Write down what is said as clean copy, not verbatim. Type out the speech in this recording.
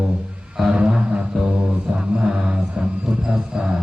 อะระหะโต สัมมาสัมพุทธัสสะ